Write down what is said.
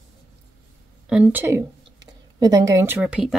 and 2. We're then going to repeat that.